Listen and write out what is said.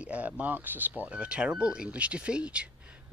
Marks the spot of a terrible English defeat.